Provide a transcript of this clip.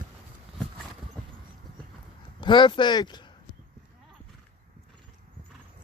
Perfect.